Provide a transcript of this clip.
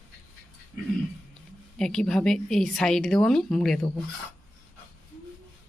একইভাবে এই সাইড দিয়েও আমি মুড়ে দেবো।